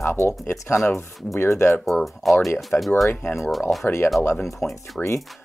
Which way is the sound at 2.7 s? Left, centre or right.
Left.